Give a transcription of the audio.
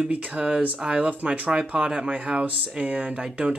Because I left my tripod at my house and I don't